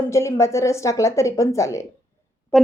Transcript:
चमचे लिंबाचा रस टाकला तरी पण चालेल. पण.